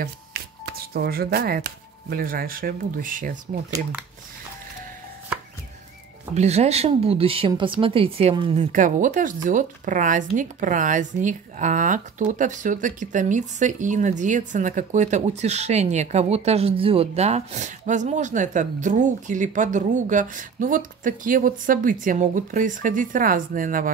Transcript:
Что ожидает ближайшее будущее? Смотрим. В ближайшем будущем, посмотрите, кого-то ждет праздник, праздник, а кто-то все-таки томится и надеется на какое-то утешение, кого-то ждет, да. Возможно, это друг или подруга. Ну вот такие вот события могут происходить разные на